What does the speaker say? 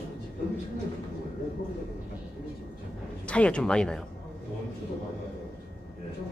차이가 좀 많이 나요.